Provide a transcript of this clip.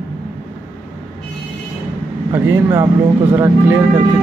Again मैं आप लोगों को ज़रा क्लियर करके।